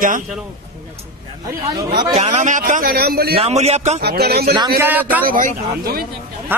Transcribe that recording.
क्या नाम है आपका? नाम बोलिए आपका। नाम क्या है आपका? भाई। हाँ।